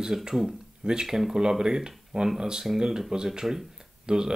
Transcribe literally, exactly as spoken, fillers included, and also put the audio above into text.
User two, which can collaborate on a single repository. Those